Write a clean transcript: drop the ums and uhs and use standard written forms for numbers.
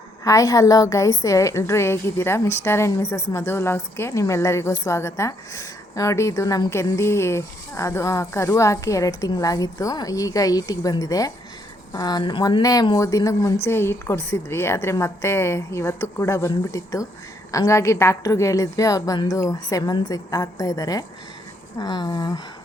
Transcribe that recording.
Hi hello guys, ಎಲ್ಲರೂ ಹೇಗಿದ್ದೀರಾ? Mister and Mrs ಮಧು ವ್ಲಾಗ್ಸ್ಗೆ ನಿಮ್ಮೆಲ್ಲರಿಗೂ ಸ್ವಾಗತ. ನೋಡಿ, ಇದು ನಮ್ಮ ಕೆಂದಿ. ಅದು ಕರು ಹಾಕಿ 2 ತಿಂಗಳಾಗಿತ್ತು, ಈಗ ಈಟಿಗೆ ಬಂದಿದೆ. ಮೊನ್ನೆ 3 ದಿನಕ್ಕೆ ಮುಂಚೆ ಈಟ್ ಕೊಡಿಸಿದ್ವಿ, ಆದರೆ ಮತ್ತೆ ಇವತ್ತು ಕೂಡ ಬಂದ್ಬಿಟ್ಟಿತ್ತು. ಹಂಗಾಗಿ ಡಾಕ್ಟ್ರಿಗೆ ಹೇಳಿದ್ವಿ, ಅವ್ರು ಬಂದು ಸೆಮನ್ಸ್ ಹಾಕ್ತಾಯಿದ್ದಾರೆ.